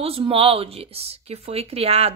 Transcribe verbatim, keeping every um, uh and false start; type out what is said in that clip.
Os moldes que foi criado.